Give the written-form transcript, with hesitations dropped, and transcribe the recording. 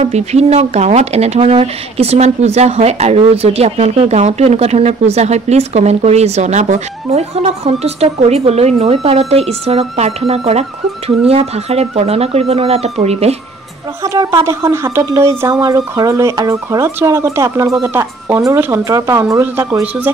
বিভিন্ন গাঁৱত এনেধৰণৰ কিছুমান পূজা হয় আৰু যদি আপোনালোকৰ গাঁৱতো এনেকুৱা ধৰণৰ পূজা হয়, প্লিজ কমেণ্ট কৰি জনাব। নৈখনক সন্তুষ্ট কৰিবলৈ নৈ পাৰতে ঈশ্বৰক প্ৰাৰ্থনা কৰা খুব ধুনীয়া, ভাষাৰে বৰ্ণনা কৰিব নোৱাৰা এটা পৰিৱেশ। প্ৰসাদৰ পাত এখন হাতত লৈ যাওঁ আৰু ঘৰলৈ। আৰু ঘৰত যোৱাৰ আগতে আপোনালোকক এটা অনুৰোধ, অন্তৰৰ পৰা অনুৰোধ এটা কৰিছোঁ যে।